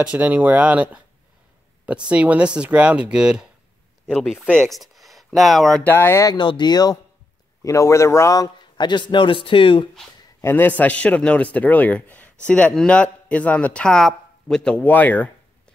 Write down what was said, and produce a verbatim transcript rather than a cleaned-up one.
Touch it anywhere on it. But see, when this is grounded good, it'll be fixed. Now, our diagonal deal, you know where they're wrong? I just noticed too, and this, I should have noticed it earlier. See, that nut is on the top with the wire.